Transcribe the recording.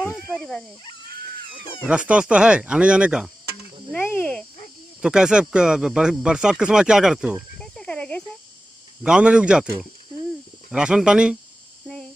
बहुत परिवार है। रास्ता वास्ता है आने जाने का? नहीं है। तो कैसे बरसात के समय क्या करते हो? कैसे करेंगे सर? गांव में रुक जाते हो? राशन पानी? नहीं।